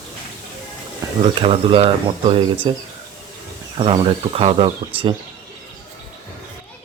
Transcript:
ওরা খেলাধুলা মত্ত হয়ে গেছে, আর আমরা একটু খাওয়া দাওয়া করছি।